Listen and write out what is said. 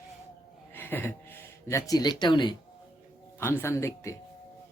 যাচ্ছি লেকটাউনে ফাংশান দেখতে।